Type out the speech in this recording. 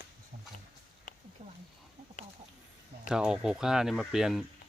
ถ้าออก65นี่มาเปลี่ยน